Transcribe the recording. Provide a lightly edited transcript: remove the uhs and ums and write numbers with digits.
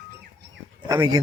আমি।